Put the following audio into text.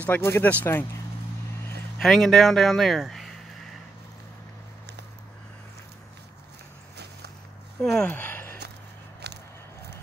Like, look at this thing hanging down there.